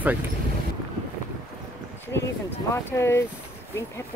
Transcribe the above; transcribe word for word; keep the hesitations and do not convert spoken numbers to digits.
Chilies and tomatoes, green peppers.